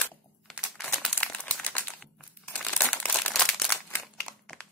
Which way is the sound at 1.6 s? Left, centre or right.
Centre.